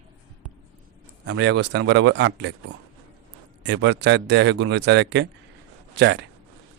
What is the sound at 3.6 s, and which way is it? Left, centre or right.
Speech, right.